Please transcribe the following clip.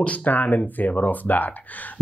Stand in favor of that.